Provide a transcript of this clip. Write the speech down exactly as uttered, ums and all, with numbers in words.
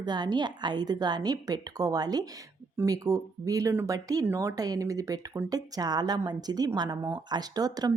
కానీ ఐదు కానీ పెట్టుకోవాలి. మీకు వీలును బట్టి నూట ఎనిమిది పెట్టుకుంటే చాలా మంచిది. మనము అష్టోత్తరం.